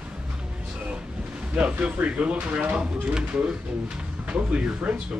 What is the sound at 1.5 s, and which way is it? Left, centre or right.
Speech, right.